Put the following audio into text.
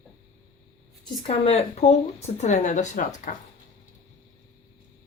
Wciskamy pół cytryny do środka.